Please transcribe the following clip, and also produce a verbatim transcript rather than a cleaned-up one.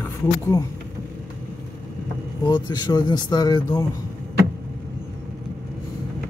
В руку. Вот еще один старый дом.